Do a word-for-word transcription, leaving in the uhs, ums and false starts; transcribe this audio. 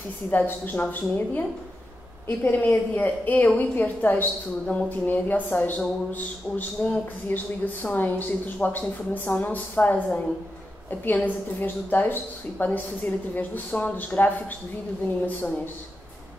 Especificidades dos novos média. A hipermédia é o hipertexto da multimédia, ou seja, os, os links e as ligações entre os blocos de informação não se fazem apenas através do texto e podem-se fazer através do som, dos gráficos, do vídeo, de animações.